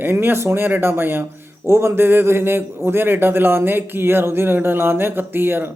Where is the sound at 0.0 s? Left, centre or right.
Right.